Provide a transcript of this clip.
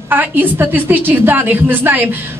А із статистичних даних ми знаємо,